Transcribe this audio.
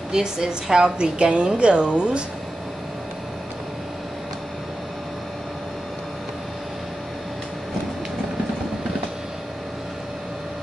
This is how the game goes.